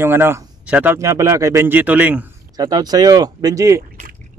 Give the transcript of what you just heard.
Yung ano, shoutout nga pala kay Benji Tuling. Shoutout sa iyo, Benji.